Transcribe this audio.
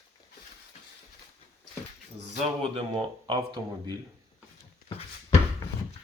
Заводимо автомобіль.